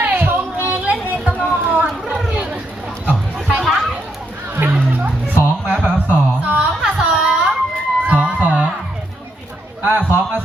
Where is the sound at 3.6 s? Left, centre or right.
Centre.